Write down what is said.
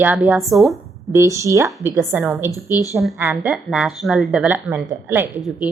വിദ്യാഭ്യാസവും ദേശീയ വികസനവും, education and national development അല്ലേ?